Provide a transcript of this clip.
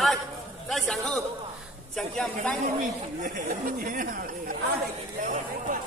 来，再上好，上正唔知。